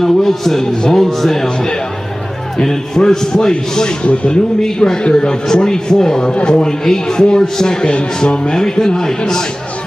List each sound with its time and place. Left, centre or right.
0.0 s a man's voice: centre
4.0 s speech: left
4.6 s a man's voice: centre